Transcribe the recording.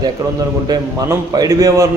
ఎక్కడ ఉందనుకుంటే మనం పైడి భీమవరం.